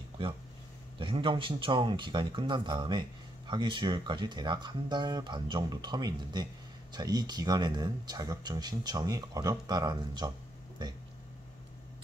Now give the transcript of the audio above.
있고요. 행정신청 기간이 끝난 다음에 학위수여일까지 대략 한 달 반 정도 텀이 있는데, 자, 이 기간에는 자격증 신청이 어렵다라는 점. 네.